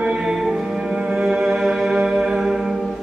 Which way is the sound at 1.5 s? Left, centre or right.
Centre.